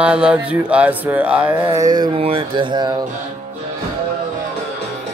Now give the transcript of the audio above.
I loved you, I swear I went to hell.